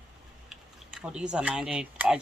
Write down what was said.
Well, these are mine. I